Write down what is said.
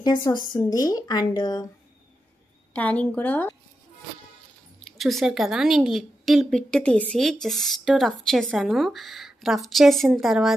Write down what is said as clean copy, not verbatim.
వస్తుంది and tanning కూడా. చూసారు కదా, నేను లిటిల్ బిట్ తీసి జస్ట్ రఫ్ చేశాను. రఫ్ చేసిన తర్వాత.